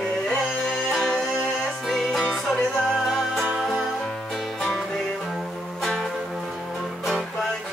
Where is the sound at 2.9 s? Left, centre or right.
Centre.